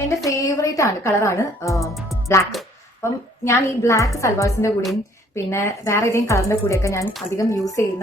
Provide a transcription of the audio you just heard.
എന്റെ ഫേവറേറ്റ് കളറാണ് ബ്ലാക്ക്. അപ്പം ഞാൻ ഈ ബ്ലാക്ക് സൽവാർസിന്റെ കൂടെയും പിന്നെ വേറെ ഏതെങ്കിലും കളറിന്റെ കൂടെയൊക്കെ ഞാൻ അധികം യൂസ് ചെയ്യുന്ന.